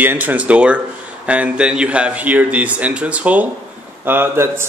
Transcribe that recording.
Entrance door, and then you have here this entrance hall that's